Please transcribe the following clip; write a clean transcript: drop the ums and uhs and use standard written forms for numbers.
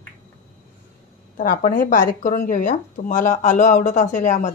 तर आपण हे बारीक करून घेऊया. तुम्हाला आलं आवडत असेल यामध्ये.